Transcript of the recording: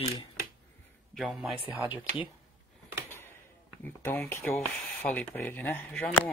De arrumar esse rádio aqui. Então o que que eu falei pra ele, né? Já no